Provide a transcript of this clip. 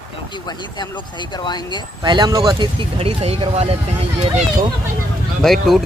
क्योंकि वहीं से हम लोग सही करवाएंगे। पहले हम लोग वैसे इसकी घड़ी सही करवा लेते हैं। ये देखो भाई टूट।